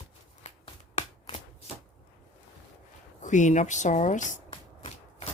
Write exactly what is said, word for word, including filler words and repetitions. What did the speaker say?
Queen of Swords.